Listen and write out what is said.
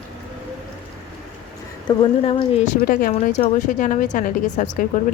তো বন্ধুরা, আমার এই রেসিপিটা কেমন হয়েছে অবশ্যই জানাবে, চ্যানেলটিকে সাবস্ক্রাইব করবে।